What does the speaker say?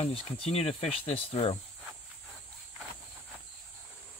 And just continue to fish this through.